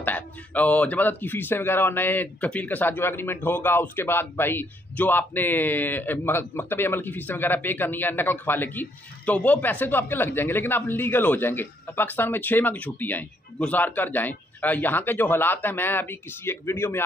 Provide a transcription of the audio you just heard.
है। और जवाज़ात की फ़ीसें वगैरह और नए कफील के साथ जो एग्रीमेंट होगा, उसके बाद भाई जो आपने मकतब अमल की फ़ीसें वगैरह पे करनी है नकल कफाले की, तो वो पैसे तो आपके लग जाएंगे, लेकिन आप लीगल हो जाएंगे। पाकिस्तान में 6 माह की छुट्टी आएँ, गुजार कर जाएँ। यहाँ के जो हालात हैं, मैं अभी किसी एक वीडियो में।